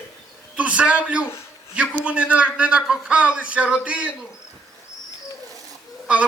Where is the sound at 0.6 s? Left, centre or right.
Centre.